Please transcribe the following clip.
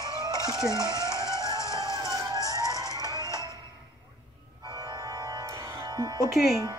Okay. Okay.